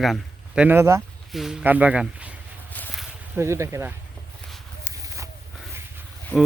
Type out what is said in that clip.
বাগান, তাই না দাদা? কাঠবাগান। হুজুরটা কেরা?